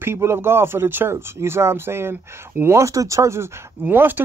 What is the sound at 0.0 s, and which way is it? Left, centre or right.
Speech, right.